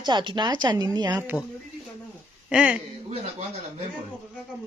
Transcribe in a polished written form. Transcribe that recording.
Tunaacha nini hapo? Eh. Huyu anakuanga na memory.